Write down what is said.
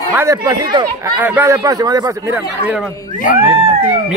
Más despacito, más despacio, más despacio. Mira, mira, hermano.